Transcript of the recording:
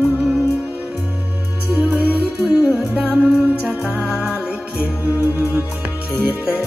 ชีวิตมืดดำชะตาลิขิต เขตแต่